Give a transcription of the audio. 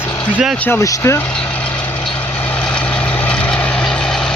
Güzel çalıştı.